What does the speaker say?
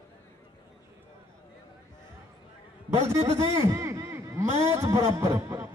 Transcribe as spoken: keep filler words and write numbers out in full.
बलजीत जी match बराबर।